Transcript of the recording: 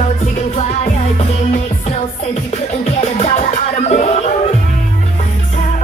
지금 과열지. Makes no sense, you couldn't get a dollar out of me.